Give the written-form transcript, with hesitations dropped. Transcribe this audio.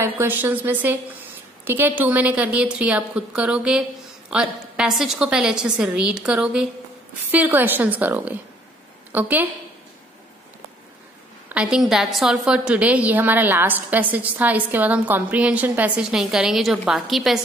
Questions में से, ठीक है। 2 मैंने कर लिए, 3 आप खुद करोगे और पैसेज को पहले अच्छे से रीड करोगे, फिर क्वेश्चंस करोगे। Okay, I think that's all for today. ये हमारा लास्ट पैसेज था, इसके बाद हम कॉम्प्रिहेंशन पैसेज नहीं करेंगे। जो बाकी पैसेज।